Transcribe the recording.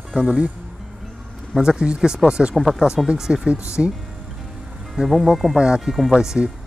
Ali. Mas acredito que esse processo de compactação tem que ser feito sim. Vamos acompanhar aqui como vai ser.